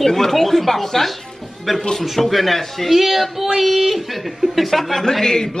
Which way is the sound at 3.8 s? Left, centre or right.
Centre.